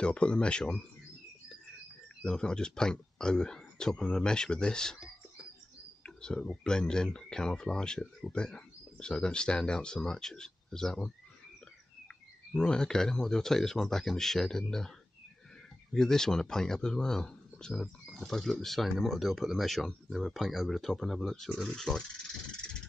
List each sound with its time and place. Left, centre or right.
0.0 s speech: left
2.2 s speech: centre
6.0 s a sound: centre
6.6 s speech: centre
12.5 s speech: centre
15.9 s speech: centre